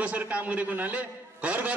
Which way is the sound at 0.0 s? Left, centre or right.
Centre.